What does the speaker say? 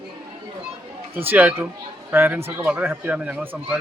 തീർച്ചയായിട്ടും പാരൻസൊക്കെ വളരെ ഹാപ്പിയാണ്. ഞങ്ങൾ സംസാരിച്ചു.